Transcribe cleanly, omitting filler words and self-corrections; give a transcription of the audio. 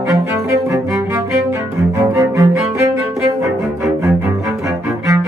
(no speech)